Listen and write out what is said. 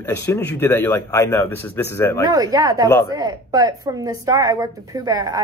As soon as you did that, you're like, I know, this is it. Like, no, yeah, that was it. But from the start, I worked with PooBear.